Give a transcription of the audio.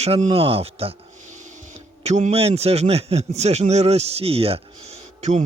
Нафта. Тюмень це ж не Росія.